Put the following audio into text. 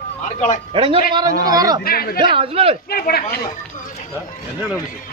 എടാ ഇങ്ങോട്ട് മാറാ, ഇങ്ങോട്ട് മാറാ. അജ്മലേ.